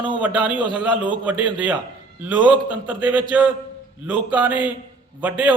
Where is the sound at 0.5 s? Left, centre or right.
Centre.